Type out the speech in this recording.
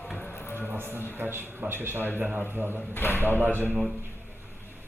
Hocam aslında birkaç başka şairden hatıralar. Mesela Dağlarca'nın o